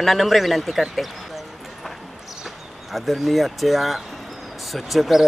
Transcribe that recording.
नम्र विनंती करते. आदरणीय आजच्या या स्वच्छता.